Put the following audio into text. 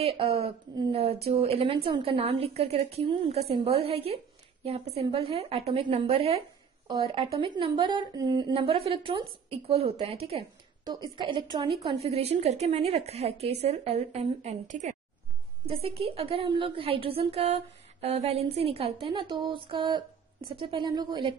जो एलिमेंट्स है उनका नाम लिख करके रखी हूँ, उनका सिंबल है ये, यहाँ पे सिंबल है, एटॉमिक नंबर है, और एटॉमिक नंबर और number of electrons equal होते हैं, ठीक है। तो इसका इलेक्ट्रॉनिक कॉन्फ़िगरेशन करके मैंने रखा है K shell L M N, ठीक है। जैसे कि अगर हम लोग हाइड्रोजन का वैलेंसी निकालते हैं ना, तो उसका सबसे पहले हम लोग को।